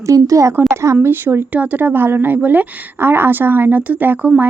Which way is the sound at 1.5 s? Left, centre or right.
Right.